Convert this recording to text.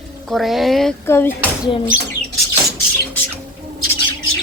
കുറേയൊക്കെ വിറ്റാണ്.